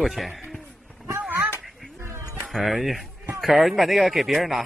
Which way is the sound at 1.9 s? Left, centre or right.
Right.